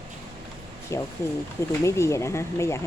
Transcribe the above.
เขียวคือดูไม่ดีนะฮะไม่อยากให้